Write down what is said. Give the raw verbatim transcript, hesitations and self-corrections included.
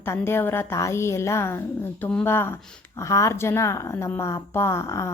ತಂದೆಯವರ ತಾಯಿ ಎಲ್ಲ ತುಂಬ ಆರು ಜನ ನಮ್ಮ ಅಪ್ಪ.